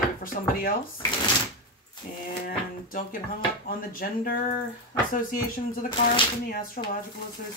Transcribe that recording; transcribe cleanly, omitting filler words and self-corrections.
For somebody else. And don't get hung up on the gender associations of the cards and the astrological associations.